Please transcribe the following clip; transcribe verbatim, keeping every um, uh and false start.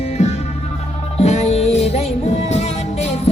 ให้ได้มวนได้